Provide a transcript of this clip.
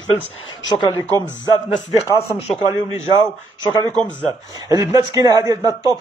فلت، شكرا لكم بزاف. ناس سيدي قاسم شكرا لكم اللي جاو، شكرا لكم بزاف. البنات كاينه هذه البنات top.